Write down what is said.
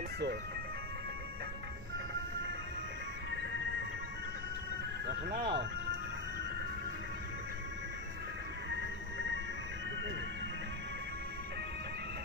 So. Sag now.